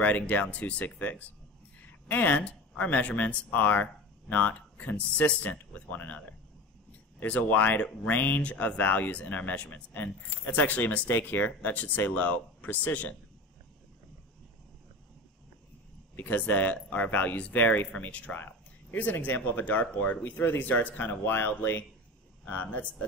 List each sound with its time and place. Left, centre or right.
0.0 s speech: centre
16.2 s speech: left